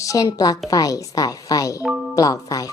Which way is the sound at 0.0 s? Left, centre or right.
Left.